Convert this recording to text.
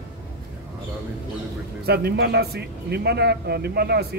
ಯಾರು ಇಟ್ಕೊಳ್ಳಿ ಬಿಡ್ಲಿ. ಸರ್, ನಿಮ್ಮನ್ನ ಸಿ.